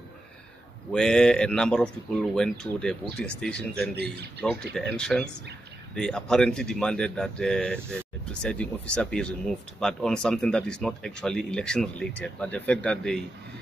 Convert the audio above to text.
Where a number of people went to the voting stations and they blocked the entrance. They apparently demanded that the presiding officer be removed, but on something that is not actually election related. But the fact that they